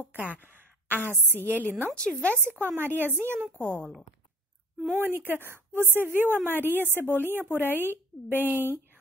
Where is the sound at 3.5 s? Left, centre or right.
Left.